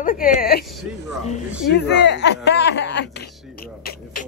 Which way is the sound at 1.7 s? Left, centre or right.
Left.